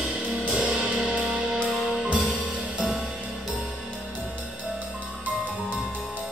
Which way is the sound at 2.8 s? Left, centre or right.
Centre.